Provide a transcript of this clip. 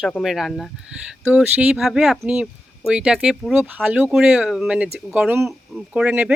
রকমের রান্না। তো সেইভাবে আপনি ওইটাকে পুরো ভালো করে মানে গরম করে নেবেন।